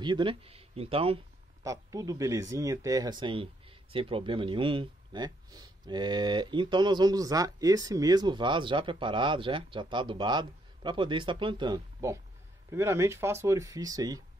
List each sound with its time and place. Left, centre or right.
0.0 s speech: right
1.6 s speech: centre